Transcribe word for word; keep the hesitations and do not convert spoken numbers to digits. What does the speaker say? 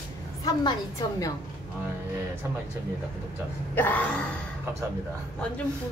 삼만 이천 명. 아, 예, 삼만 이천 명이다 구독자. 감사합니다. 완전.